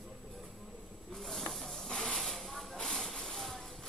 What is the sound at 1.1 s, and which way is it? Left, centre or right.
Snake, centre.